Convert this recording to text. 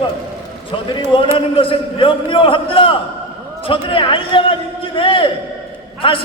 저들이 원하는 것은 명료합니다. 저들의 알량한 임기 내에 다시.